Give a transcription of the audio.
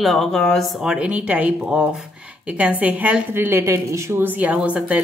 Loss और any type of, you can say, health related issues, या हो सकता है।